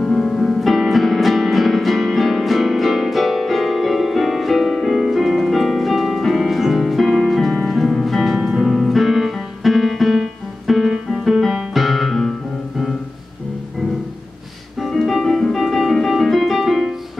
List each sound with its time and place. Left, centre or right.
0.0 s music: centre
0.6 s music: centre
14.9 s music: centre
15.6 s piano: centre